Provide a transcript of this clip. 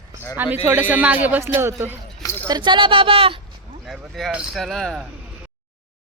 आम्ही थोडंसं मागे बसलो होतो. तर चला बाबा. नर्मदे हर, चला.